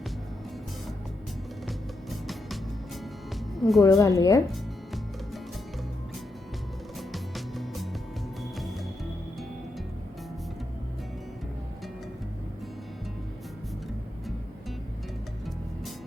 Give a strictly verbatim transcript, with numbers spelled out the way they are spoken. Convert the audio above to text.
गूळ घालूया.